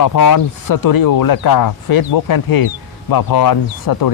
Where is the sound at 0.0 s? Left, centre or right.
Left.